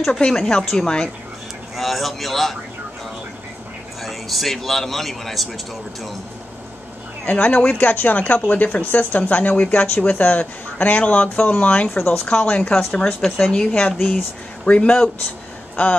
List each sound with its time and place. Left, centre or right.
0.2 s speech: centre
1.8 s a man's voice: centre
4.0 s a man's voice: centre
7.2 s speech: left
13.7 s speech: left